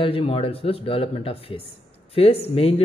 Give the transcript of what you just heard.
Model shows development of face. Face mainly.